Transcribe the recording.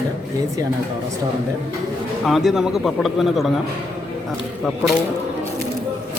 AC ആണ് കേട്ടോ restaurant. ആദ്യം നമുക്ക് പപ്പടത്തിൽ തന്നെ തുടങ്ങാം. പപ്പടവും.